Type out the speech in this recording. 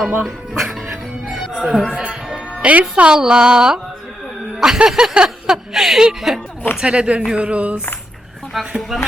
Ama. El salla. Otele dönüyoruz.